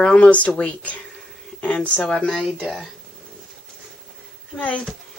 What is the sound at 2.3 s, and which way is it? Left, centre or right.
Speech, centre.